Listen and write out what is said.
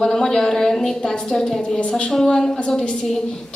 A magyar néptánc történetéhez hasonlóan az Odissi.